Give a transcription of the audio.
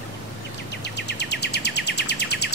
(no speech)